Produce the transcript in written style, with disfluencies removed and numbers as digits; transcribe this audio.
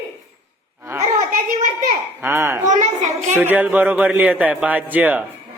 हा. हा, सुजल बरोबर लिहित आहे भाज्य.